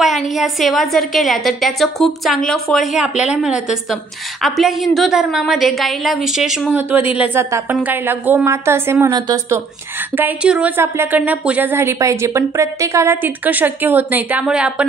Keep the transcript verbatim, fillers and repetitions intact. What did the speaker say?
आणि ह्या सेवा जर केल्या तर त्याचं खूप चांगलं फळ हे आपल्याला मिळत असतं. आपल्या हिंदू धर्मामध्ये गाईला विशेष महत्त्व दिलं जातं. आपण गाईला गोमाता असे म्हणत असतो. गायीची रोज आपल्याकडनं पूजा झाली पाहिजे, पण प्रत्येकाला तितकं शक्य होत नाही. त्यामुळे आपण.